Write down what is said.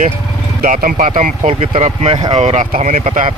दातम पातम fall की तरफ में, और रास्ता हमें नहीं पता है।